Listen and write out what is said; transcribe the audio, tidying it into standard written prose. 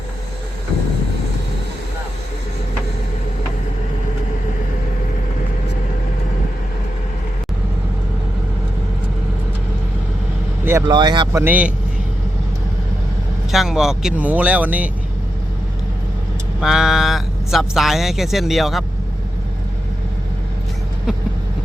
เรียบร้อยครับวันนี้ ช่างบอกกินหมูแล้ววันนี้ มาสับสายให้แค่เส้นเดียวครับ